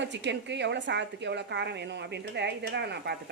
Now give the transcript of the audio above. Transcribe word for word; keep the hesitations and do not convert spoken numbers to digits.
சிக்கனுக்கு எவ்வளோ சாதத்துக்கு எவ்வளோ காரம் வேணும் அப்படின்றத இதை தான் நான் பார்த்துப்பேன்.